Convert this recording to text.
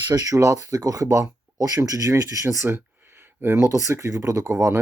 6 lat tylko chyba 8 czy 9 tysięcy motocykli wyprodukowane.